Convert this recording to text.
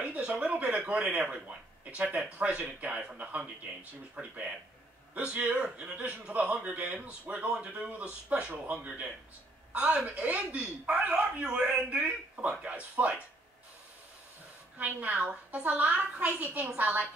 There's a little bit of good in everyone, except that president guy from the Hunger Games. He was pretty bad. This year, in addition to the Hunger Games, we're going to do the special Hunger Games. I'm Andy! I love you, Andy! Come on, guys, fight! I know. There's a lot of crazy things I'll let